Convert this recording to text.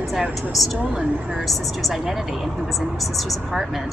Out to have stolen her sister's identity and who was in her sister's apartment.